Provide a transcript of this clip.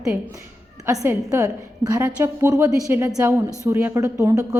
असेल तर घराच्या पूर्व दिशेला जाऊन सूर्याकडं तोंड.